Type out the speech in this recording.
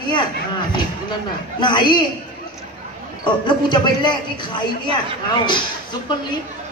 เนี่ย 50นั่นน่ะ ไหน เออแล้วกูจะไปแลกที่ใครเนี่ย เอาซุปเปอร์ลิฟ